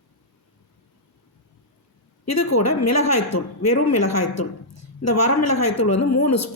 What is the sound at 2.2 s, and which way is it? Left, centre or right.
A man's voice, left.